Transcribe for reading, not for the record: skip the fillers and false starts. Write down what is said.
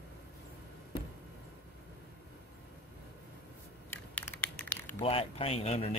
Black paint underneath.